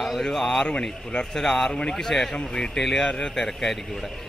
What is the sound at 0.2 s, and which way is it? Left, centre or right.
Speech, centre.